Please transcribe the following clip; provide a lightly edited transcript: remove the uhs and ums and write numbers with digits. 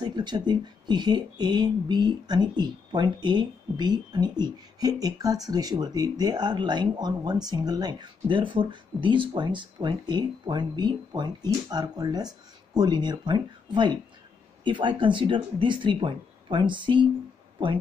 एक लक्षात येईल की हे ए, बी आणि E, point A, B आणि ई हे एकाच रेषेवरती, they are lying on one single line. Therefore, these points, point A, point B, point E, are called as collinear point. While if I consider these three point, point C, point.